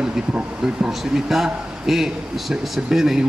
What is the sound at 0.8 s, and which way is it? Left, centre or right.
A man's voice, centre.